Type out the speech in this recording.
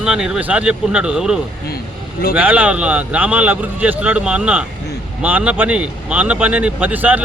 20 సార్లు చెప్పుకుంటున్నాడు. ఎవరు వేళ గ్రామాలను అభివృద్ధి చేస్తున్నాడు మా అన్న, మా అన్న పని, మా అన్న పని అని 10 సార్లు.